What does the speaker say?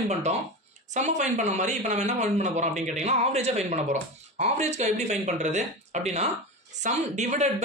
பண்ணிட்டோம். சம்மை ஃபைன் பண்ண மாதிரி இப்போ நம்ம என்ன ஃபைன் பண்ண போகிறோம் அப்படின்னு கேட்டிங்கன்னா ஆவரேஜாக ஃபைன் பண்ண போகிறோம். ஆவரேஜ்க்கு எப்படி ஃபைன் பண்ணுறது அப்படின்னா சம் டிவைடட்.